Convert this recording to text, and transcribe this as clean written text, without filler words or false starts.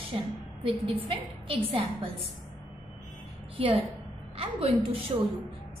With different examples. Here I am going to show you.